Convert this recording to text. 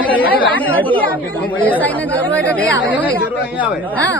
એસઆઈને જરૂર હોય તો તે આવે. જરૂર અહીંયા આવે. હા.